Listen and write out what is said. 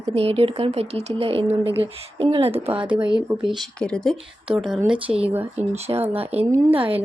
നേടിയെടുക്കാൻ പറ്റിയിട്ടില്ല എന്നുണ്ടെങ്കിൽ നിങ്ങളത് പാതി വഴിയിൽ ഉപേക്ഷിക്കരുത്, തുടർന്ന് ചെയ്യുക. ഇൻഷാ അള്ളാഹ് എന്തായാലും.